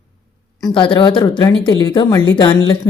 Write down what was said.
ఇంకా తర్వాత రుద్రాణి తెలివిగా మళ్ళీ ధాన్యలక్ష్మి.